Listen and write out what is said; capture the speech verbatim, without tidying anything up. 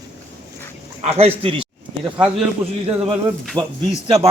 আঠাইশ তিরিশ। এটা ফার্স্ট বিয়ানে পঁচিশ লিটার পারবে, বীজটা।